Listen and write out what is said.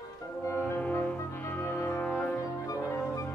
(no speech)